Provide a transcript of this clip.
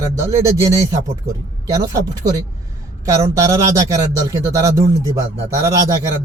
দল, এটা জেনেই সাপোর্ট করি। কেন সাপোর্ট করি? কারণ তারা রাজাকারের দল, কিন্তু তারা দুর্নীতিবাজ না। তারা রাজাকারের।